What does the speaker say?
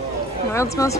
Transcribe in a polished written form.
World's most